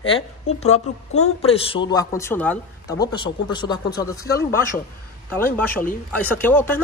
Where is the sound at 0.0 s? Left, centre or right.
Left.